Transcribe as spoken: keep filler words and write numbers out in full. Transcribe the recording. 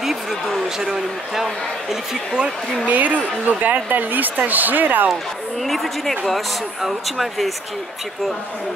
O livro do Jerônimo Theml, ele ficou em primeiro lugar da lista geral. Um livro de negócio, a última vez que ficou